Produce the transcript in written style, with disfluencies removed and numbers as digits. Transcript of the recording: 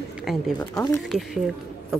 And they will always give you a